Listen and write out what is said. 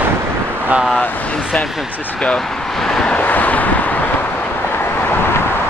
In San Francisco.